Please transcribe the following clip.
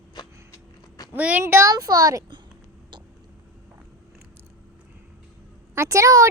വീണ്ടും 4. അച്ഛൻ.